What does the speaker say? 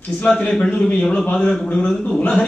இஸ்லாத்திலே பெண் உரிமை எவ்வளவு பாதுகாக்கப்படுகிறது என்று உலக.